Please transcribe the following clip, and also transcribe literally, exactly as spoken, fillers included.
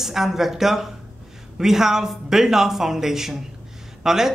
And vector, we have built our foundation. Now let's